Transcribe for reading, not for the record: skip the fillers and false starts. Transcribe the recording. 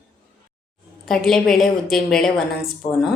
ಕಡಲೆಬೇಳೆ, ಉದ್ದಿನಬೇಳೆ ಒಂದೊಂದು ಸ್ಪೂನು.